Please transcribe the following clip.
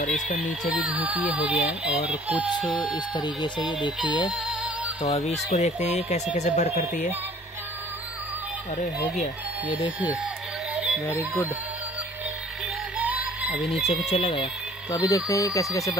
और इसका नीचे भी जो है कि ये हो गया है और कुछ इस तरीके से ये देखती है। तो अभी इसको देखते हैं ये कैसे कैसे वर्क करती है। अरे हो गया, ये देखिए, वेरी गुड। अभी नीचे को चला गया। तो अभी देखते हैं ये कैसे कैसे।